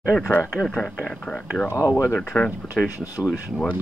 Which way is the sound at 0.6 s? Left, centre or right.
Centre.